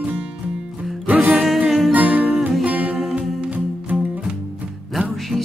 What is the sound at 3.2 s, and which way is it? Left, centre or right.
Music, right.